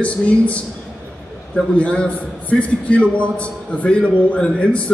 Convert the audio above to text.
This means that we have 50 kilowatt available at an instant.